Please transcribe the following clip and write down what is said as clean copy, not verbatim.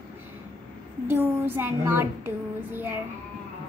Do's and not do's here.